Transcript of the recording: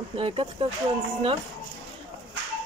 4,99.